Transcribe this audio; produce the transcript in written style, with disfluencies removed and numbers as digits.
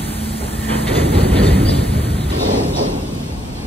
(no speech)